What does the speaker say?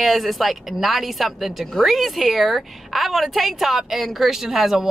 Is it's like 90 something degrees here. I want a tank top and Christian has a